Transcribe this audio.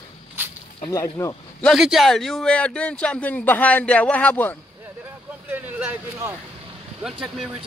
I'm like, no. Lucky Child, you were doing something behind there. What happened? Yeah, they were complaining like, don't check me with.